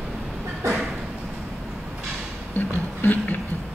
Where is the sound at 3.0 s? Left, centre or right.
Left.